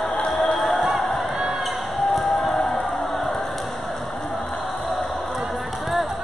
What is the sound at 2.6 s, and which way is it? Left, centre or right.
Choir, centre.